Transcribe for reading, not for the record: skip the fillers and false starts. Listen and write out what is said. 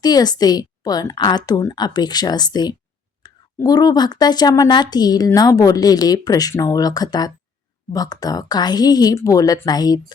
असते, पण आतून अपेक्षा असते. गुरु भक्ताच्या मनातील न बोललेले प्रश्न ओळखतात. भक्त काहीही बोलत नाहीत.